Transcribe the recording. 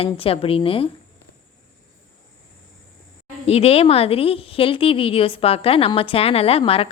Lunch அப்படின்னு. இதே மாதிரி ஹெல்த்தி வீடியோஸ் பார்க்க நம்ம சேனலை மறக்க.